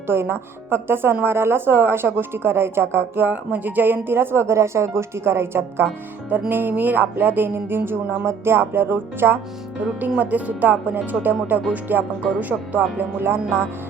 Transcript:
ना. फक्त सणवारालाच अशा गोष्टी करायच्या का, किंवा म्हणजे जयंतीलाच वगैरे अशा गोष्टी करायच्यात का? तर नेहमी आपल्या दैनंदिन जीवनामध्ये, आपल्या रोजच्या रुटीनमध्ये सुद्धा आपण या छोट्या मोठ्या गोष्टी आपण करू शकतो आपल्या मुलांना.